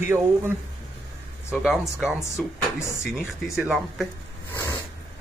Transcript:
Hier oben, so ganz, ganz super ist sie nicht, diese Lampe.